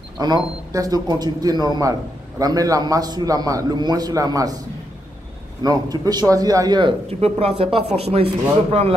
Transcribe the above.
Ah non, test de continuité normale. Ramène la masse sur la masse, le moins sur la masse. Non, tu peux choisir ailleurs. Tu peux prendre, c'est pas forcément ici. Tu peux prendre.